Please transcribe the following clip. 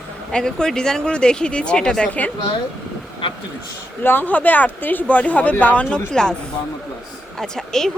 এক এক করে ডিজাইনগুলো দেখিয়ে দিচ্ছি। এটা দেখেন, প্রায় 38। লং হবে 38, বডি হবে 52 প্লাস। 52 প্লাস। আচ্ছা, এই।